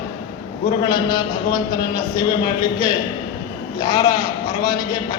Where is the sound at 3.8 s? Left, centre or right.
Centre.